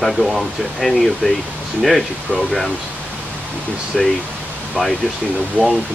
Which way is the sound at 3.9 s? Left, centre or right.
Centre.